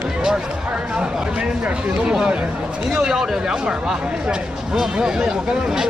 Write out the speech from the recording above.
多少钱？您就要这两本吧。不用不用，我跟他来。